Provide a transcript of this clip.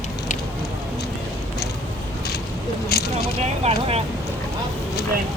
มดแดงบาทเท่าไหร่ มดแดง